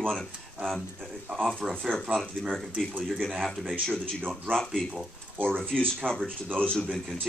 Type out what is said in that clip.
Want to offer a fair product to the American people, you're going to have to make sure that you don't drop people or refuse coverage to those who've been continuing.